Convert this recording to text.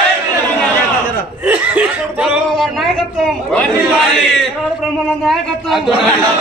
నాయకత్వం, బ్రహ్మల నాయకత్వం.